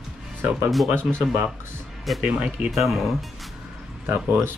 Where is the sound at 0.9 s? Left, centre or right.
Right.